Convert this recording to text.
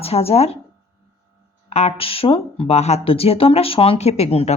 5872, যেহেতু আমরা সংক্ষেপে গুণটা।